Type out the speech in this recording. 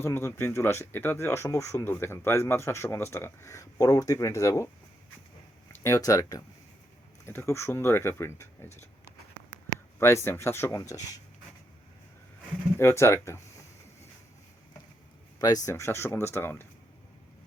নতুন নতুন প্রিন্ট চলে আসে। এটা যে অসম্ভব সুন্দর দেখেন, প্রাইস মাত্র 750 টাকা। পরবর্তী প্রিন্টে যাব। এই হচ্ছে আরেকটা, এটা খুব সুন্দর একটা প্রিন্ট, এই যেটা প্রাইস সেম 750। এ হচ্ছে আরেকটা, প্রাইস সেম 750 টাকা অনলি।